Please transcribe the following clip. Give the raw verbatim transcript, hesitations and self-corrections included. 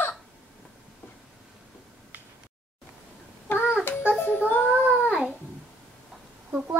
わあ、ここすごい。ここ。